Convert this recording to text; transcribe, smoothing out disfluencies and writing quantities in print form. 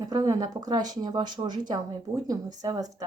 Направлена на покращення вашого життя в майбутньому, і все вас вдасться.